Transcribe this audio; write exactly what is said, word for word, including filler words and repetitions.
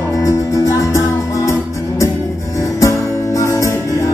La alma.